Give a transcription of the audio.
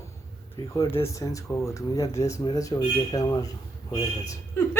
কী করে dress change করবো? তুমি যা ড্রেস মেরেছো ওই দেখে আমার হয়ে গেছে।